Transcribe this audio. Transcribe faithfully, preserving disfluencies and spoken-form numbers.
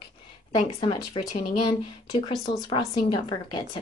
Thanks so much for tuning in to Crystal's Frosting. Don't forget to